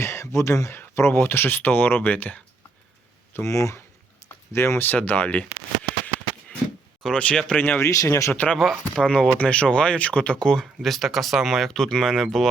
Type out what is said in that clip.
Будемо пробувати щось з того робити. Тому дивимося далі. Коротше, я прийняв рішення, що треба, певно, от знайшов гаєчку таку, десь така сама, як тут в мене була.